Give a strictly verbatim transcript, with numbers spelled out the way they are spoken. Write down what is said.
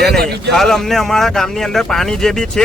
નહીં. હાલ અમને અમારા ગામની અંદર પાણી જે બી છે.